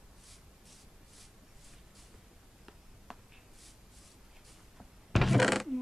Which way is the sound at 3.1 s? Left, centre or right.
Centre.